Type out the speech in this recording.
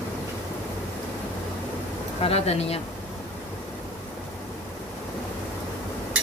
हरा धनिया।